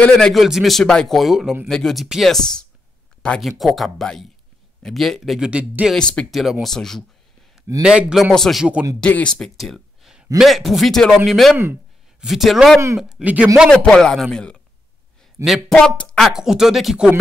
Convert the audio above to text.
Rele nèg yo, l di mesye bay kò yo, nèg yo di pyès, pa gen kò k ap bay. Ebyen, nèg yo te derespekte Lanmò 100 jou. Nèg Lanmò 100 jou yo konn derespekte l. Men, pou Vitelòm li menm, Vitelòm, li gen monopòl la nan men l. Nenpòt ak ou tande ki komèt.